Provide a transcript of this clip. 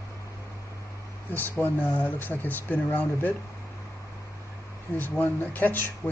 This one looks like it's been around a bit. Here's one, Ketch.